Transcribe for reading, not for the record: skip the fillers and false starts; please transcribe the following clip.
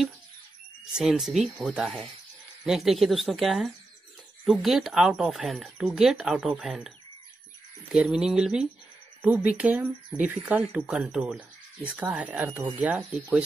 Sense भी होता है। नेक्स्ट देखिए दोस्तों क्या है, to get out of hand. To get out of hand, their meaning will be to become difficult to control. इसका अर्थ हो गया कि कोई।